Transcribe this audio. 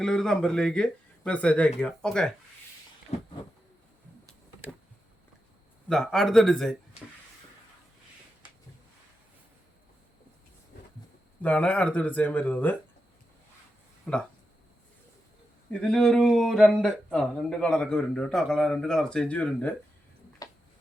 ഒരു നമ്പറിലേക്ക് മെസ്സേജ് അയക്കുക. ഓക്കെ, ഇതാ അടുത്ത ഡിസൈൻ. ഇതാണ് അടുത്ത ഡിസൈൻ വരുന്നത് കേട്ടാ. ഇതിലൊരു രണ്ട് കളറൊക്കെ വരുന്നുണ്ട് കേട്ടോ. രണ്ട് കളർ ചേഞ്ച് വരുന്നുണ്ട്.